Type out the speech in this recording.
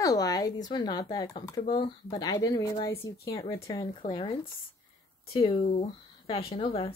Gonna lie, these were not that comfortable, but I didn't realize you can't return clearance to Fashionova.